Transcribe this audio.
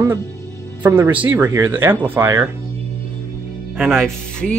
From the receiver here, the amplifier, and I feed